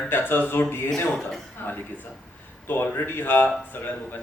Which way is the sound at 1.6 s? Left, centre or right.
Left.